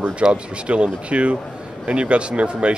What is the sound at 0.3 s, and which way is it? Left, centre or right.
Speech, right.